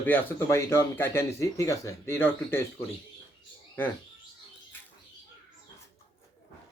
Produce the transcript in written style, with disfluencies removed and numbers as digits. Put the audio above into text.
আছে তো ভাই, এটাও আমি কাইটা নিছি, ঠিক আছে। এটাও একটু টেস্ট করি। হ্যাঁ।